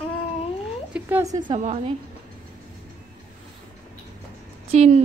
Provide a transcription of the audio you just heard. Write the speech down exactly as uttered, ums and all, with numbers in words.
这个是什么呢？金。